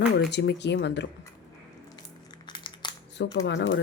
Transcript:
ஒரு ஜிமிக்கியும் வந்துடும். சூப்பரான ஒரு.